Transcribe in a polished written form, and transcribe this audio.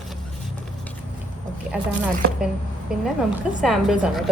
Okay, അതാണ് അടുത്ത. പിന്നെ നമുക്ക് സാമ്പിൾസ് ആണ് കേട്ടോ.